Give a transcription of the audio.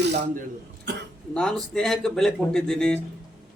ಇಲ್ಲ ಅಂತ ಹೇಳಿದ್ರು. ನಾನು ಸ್ನೇಹಕ್ಕೆ ಬೆಲೆ ಕೊಟ್ಟಿದ್ದೀನಿ.